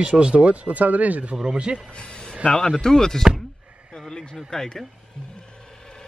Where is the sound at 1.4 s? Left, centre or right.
Right.